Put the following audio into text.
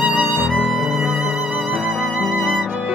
(no speech)